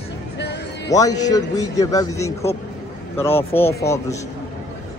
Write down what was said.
Why should we give everything up that our forefathers